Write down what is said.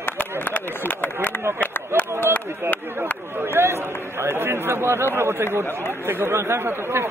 Ale centra była dobra, bo tego bramkarza to też.